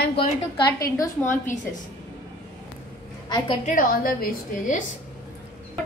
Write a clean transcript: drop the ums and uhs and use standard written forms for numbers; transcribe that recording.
I am going to cut into small pieces. I cutted all the wastages.